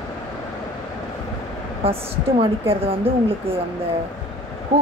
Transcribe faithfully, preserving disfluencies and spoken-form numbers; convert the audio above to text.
First மடிக்கிறது வந்து உங்களுக்கு அந்த.